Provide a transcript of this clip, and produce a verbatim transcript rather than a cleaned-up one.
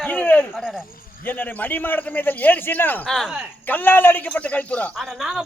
இது வேறு. என்னுடைய மணிமாடத்து மீதில் ஏறிச்சுன்னா கல்லால் அடிக்கப்பட்ட கல்துறா. அட நாங்க.